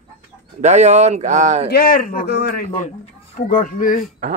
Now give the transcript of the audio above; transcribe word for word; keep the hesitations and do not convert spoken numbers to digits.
Dayon, ah, Jer, nagawa rin. Pugas ni.